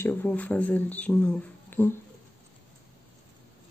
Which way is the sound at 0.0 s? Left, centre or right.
Centre.